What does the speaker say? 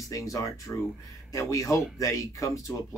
Things aren't true. And we hope that he comes to a place.